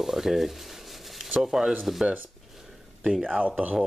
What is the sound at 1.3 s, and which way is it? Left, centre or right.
Speech, centre.